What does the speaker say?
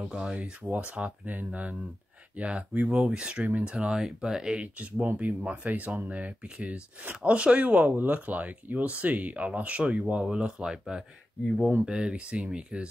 Guys, what's happening? And yeah, we will be streaming tonight, but it just won't be my face on there because I'll show you what it will look like. You will see, and I'll show you what it will look like, but you won't barely see me because